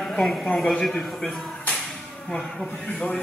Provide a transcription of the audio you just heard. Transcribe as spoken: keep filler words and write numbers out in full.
T'as engagé tes trapèzes. Ouais, un peu plus.